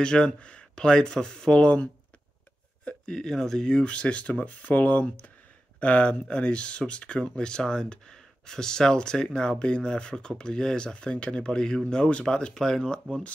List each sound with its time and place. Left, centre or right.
0.0 s speech: left
3.1 s speech: centre
3.6 s speech: left
12.5 s speech: centre